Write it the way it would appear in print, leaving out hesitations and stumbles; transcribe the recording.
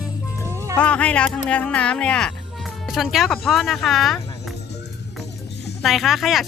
พ่อให้แล้วทั้งเนื้อทั้งน้ำเลยอะชนแก้วกับพ่อนะคะ ไหนคะใครอยาก